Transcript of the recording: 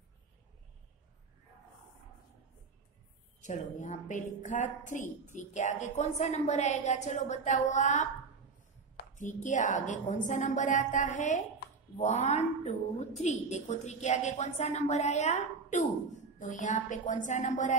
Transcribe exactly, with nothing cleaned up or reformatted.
चलो यहाँ पे लिखा थ्री। थ्री के आगे कौन सा नंबर आएगा? चलो बताओ आप, थ्री के आगे कौन सा नंबर आता है? One two three. देखो थ्री के आगे कौन सा नंबर आया? टू। तो यहाँ पे कौन सा नंबर आया?